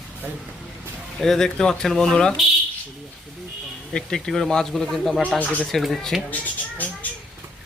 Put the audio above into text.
এই যে দেখতে পাচ্ছেন বন্ধুরা, একটি একটি করে মাছগুলো কিন্তু আমরা টাঙ্কিতে ছেড়ে দিচ্ছি।